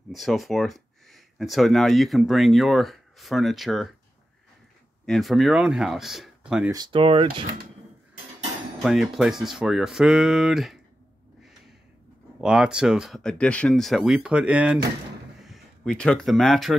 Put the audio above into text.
and so forth. And so now you can bring your furniture in from your own house. Plenty of storage, plenty of places for your food, lots of additions that we put in. We took the mattress.